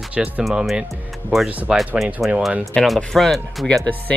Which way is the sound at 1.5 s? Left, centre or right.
Right.